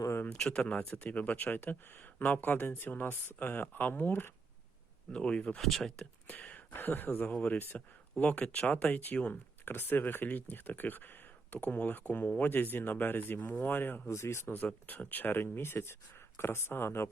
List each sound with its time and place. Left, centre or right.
0.3 s speech: centre
5.1 s speech: centre
5.5 s speech: centre
6.2 s a sound: left
6.7 s speech: left
9.6 s speech: left
14.1 s speech: left
14.8 s speech: left